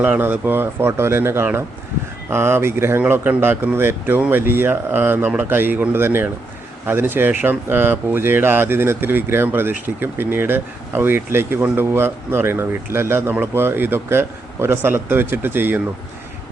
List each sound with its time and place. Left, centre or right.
0.0 s speech: right
11.6 s speech: centre